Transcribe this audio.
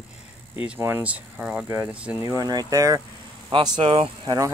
These ones are all good. This is a new one right there. Also, I don't